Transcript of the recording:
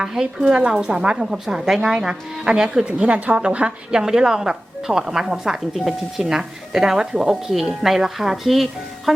ให้เพื่อเราสามารถทำความสะอาดได้ง่ายนะ อันนี้คือสิ่งที่แนนชอบแต่ว่ายังไม่ได้ลองแบบถอดออกมาทำความสะอาดจริงๆเป็นชิ้นๆนะ แต่แนนว่าถือว่าโอเค ในราคาที่ค่อน